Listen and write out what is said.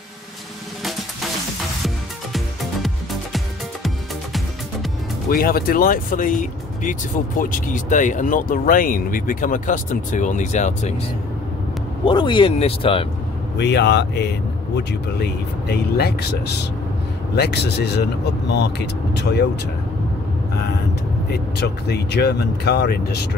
We have a delightfully beautiful Portuguese day and not the rain we've become accustomed to on these outings. Yeah. What are we in this time? We are in, would you believe, a Lexus. Lexus is an upmarket Toyota, and it took the German car industry.